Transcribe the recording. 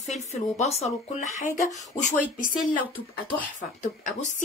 فلفل وبصل وكل حاجة وشوية بسلة، وتبقى تحفة، تبقى بصي.